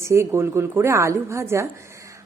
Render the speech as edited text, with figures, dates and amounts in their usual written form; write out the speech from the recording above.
গোল গোল করে আলু ভাজা।